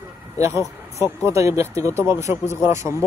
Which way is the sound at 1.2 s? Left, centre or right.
Right.